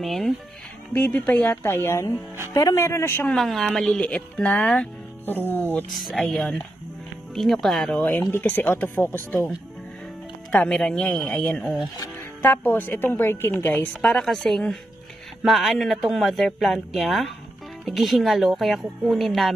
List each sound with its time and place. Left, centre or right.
0.0 s speech: centre
0.9 s speech: centre; by 2.1 s left
2.5 s a man's voice: left
2.8 s a man's voice: left
3.3 s speech: centre
4.0 s speech: centre
5.9 s speech: centre
8.2 s speech: left
10.5 s speech: centre
12.7 s speech: left
14.2 s speech: centre